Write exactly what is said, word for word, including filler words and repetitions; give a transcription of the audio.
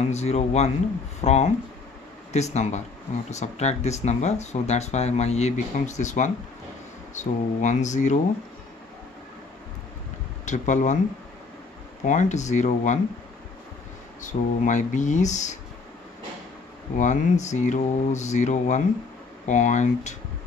One zero one from this number. I have to subtract this number, so that's why my A becomes this one. So one zero triple one point zero one. So my B is one zero zero one point.